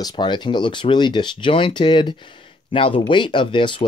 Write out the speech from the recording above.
This part, I think it looks really disjointed. Now the weight of this